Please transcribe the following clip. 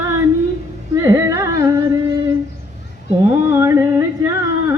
વેળા રે, કોણ.